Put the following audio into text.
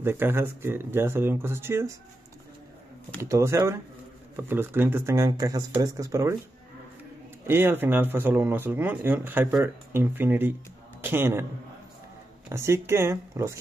De cajas que ya salieron cosas chidas. Aquí todo se abre para que los clientes tengan cajas frescas para abrir. Y al final fue solo un Ocelot y un Hyper Infinity Cannon. Así que los